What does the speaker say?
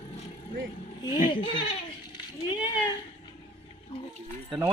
तो।